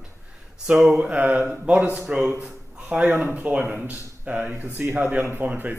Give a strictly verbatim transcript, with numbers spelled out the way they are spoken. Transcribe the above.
So uh, modest growth, high unemployment. Uh, you can see how the unemployment rate